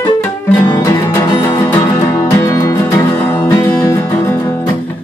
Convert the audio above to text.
(no speech)